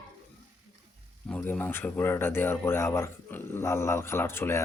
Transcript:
মুরগির মাংসের গুঁড়াটা দেওয়ার পরে আবার লাল লাল কালার চলে।